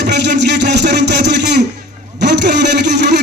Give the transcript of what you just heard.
Presidents కి, cluster ఇన్ఛార్జీలకి, booth కన్వీనర్లకి, unit.